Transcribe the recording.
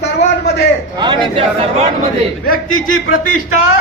सर्वांमध्ये आणि त्या सर्वांमध्ये व्यक्तीची प्रतिष्ठा.